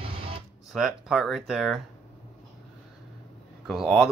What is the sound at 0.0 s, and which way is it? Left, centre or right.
Guitar, right.